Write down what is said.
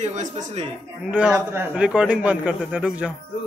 Specially recording बंद कर देते हैं, रुक जाओ।